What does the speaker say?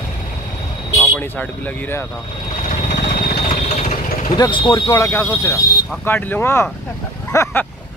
अपनी साइड भी लगी रहा था। उधर स्कॉर्पियो वाला क्या सोच रहा, अब काट लूंगा।